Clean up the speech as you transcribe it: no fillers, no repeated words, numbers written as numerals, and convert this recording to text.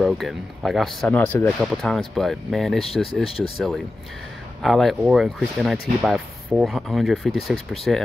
Broken. Like I know I said that a couple times, but man, it's just silly. Ally Aura increased NIT by 456%